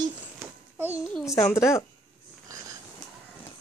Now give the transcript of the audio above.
Sound it out.